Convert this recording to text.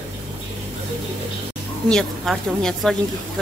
Нет, Артем, нет, сладеньких.